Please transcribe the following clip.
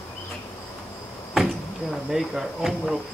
We're going to make our own little